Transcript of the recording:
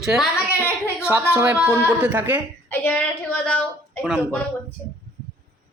আমাকে একটা ঠেকুয়া দাও সব সময় বাবা। ফোন করতে থাকে। এই যে একটা ঠেকুয়া দাও, এই তো প্রণাম করো। প্রণাম করছে।